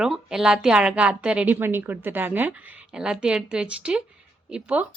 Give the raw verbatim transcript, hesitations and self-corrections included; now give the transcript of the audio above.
எல்லாத்தையும் அழகாக அத்தை ரெடி பண்ணி கொடுத்துட்டாங்க. எல்லாத்தையும் எடுத்து வச்சுட்டு இப்போது.